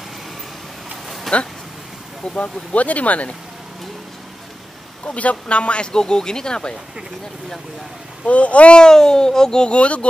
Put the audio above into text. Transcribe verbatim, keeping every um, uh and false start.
Hah? Kok bagus. Buatnya di mana nih? Kok bisa nama es gogo gini kenapa ya? Giginya digoyang-goyang. Oh, oh, oh gogo itu.